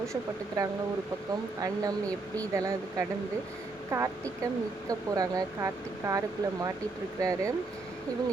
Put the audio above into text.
சந்தோஷப்பட்டுக்கிறாங்க ஒரு பக்கம். அன்னம் எப்படி இதெல்லாம் இது கடந்து கார்த்திக்கை மீட்க போகிறாங்க. கார்த்திக் காருக்குள்ளே மாட்டிகிட்டு இருக்கிறாரு. இவங்க.